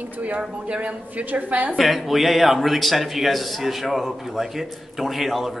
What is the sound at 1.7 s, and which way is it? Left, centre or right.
Speech, centre.